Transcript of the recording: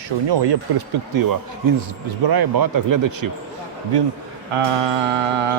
Що у нього є перспектива. Він збирає багато глядачів. Він